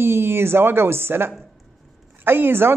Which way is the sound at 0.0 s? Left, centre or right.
Right.